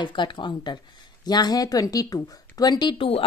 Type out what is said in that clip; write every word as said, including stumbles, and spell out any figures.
का काउंटर। यहाँ है twenty two, twenty two.